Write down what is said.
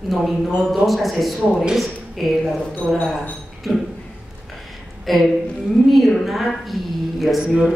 Nominó dos asesores, la doctora Mirna y el señor